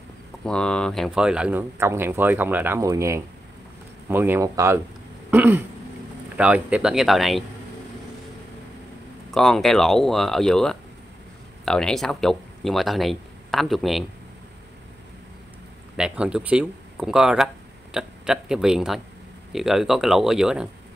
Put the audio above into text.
Hàng phơi lại nữa, công hàng phơi không là đã 10 ngàn, 10 ngàn một tờ. Rồi tiếp đến cái tờ này có một cái lỗ ở giữa. Tờ nãy 60 nhưng mà tờ này 80 ngàn, đẹp hơn chút xíu, cũng có rách rách rách cái viền thôi chứ có cái lỗ ở giữa nè.